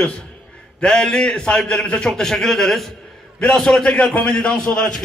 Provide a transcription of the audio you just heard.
Değerli sahiplerimize çok teşekkür ederiz. Biraz sonra tekrar komedi dans olarak çıkacağız.